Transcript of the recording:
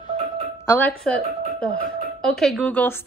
Alexa, ugh. Okay, Google,